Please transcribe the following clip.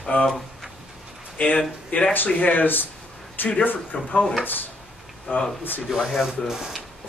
And it actually has two different components. Let's see, do I have the...